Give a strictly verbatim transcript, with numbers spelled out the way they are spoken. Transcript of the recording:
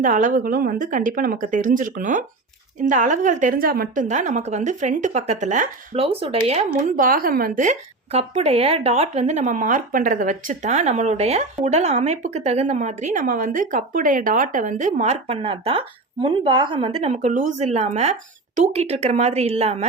இந்த அளவுகளும் வந்து கண்டிப்பாக நமக்கு தெரிஞ்சிருக்கணும். இந்த அளவுகள் தெரிஞ்சால் மட்டும்தான் நமக்கு வந்து ஃப்ரண்ட் பக்கத்தில் ப்ளவுஸுடைய முன்பாகம் வந்து கப்புடைய டாட் வந்து நம்ம மார்க் பண்ணுறதை வச்சு தான் நம்மளுடைய உடல் அமைப்புக்கு தகுந்த மாதிரி நம்ம வந்து கப்புடைய டாட்டை வந்து மார்க் பண்ணாதான் முன்பாகம் வந்து நமக்கு லூஸ் இல்லாமல் தூக்கிட்டு இருக்கிற மாதிரி இல்லாமல்.